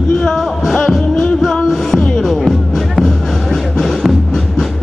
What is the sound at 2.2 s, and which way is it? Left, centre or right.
Music, centre.